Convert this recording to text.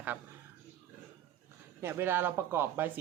ครับ เนี่ยเวลาเราประกอบบายศรี